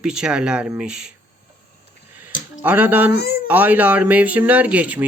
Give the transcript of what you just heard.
Biçerlermiş. Aradan aylar, mevsimler geçmiş.